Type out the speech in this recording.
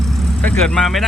ถ้าเกิดมาไม่ได้